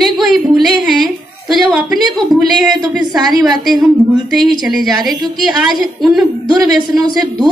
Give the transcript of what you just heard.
को ही भूले हैं, तो जब अपने को भूले हैं तो फिर सारी बातें हम भूलते ही चले जा रहे हैं, क्योंकि आज उन दुर्व्यसनों से दूर।